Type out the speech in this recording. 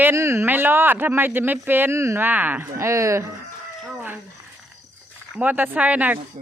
เป็นไม่รอดทำไมจะไม่เป็นว่า เออ มอเตอร์ไซค์นะ